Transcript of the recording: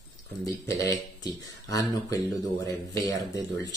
con dei peletti, hanno quell'odore verde dolce.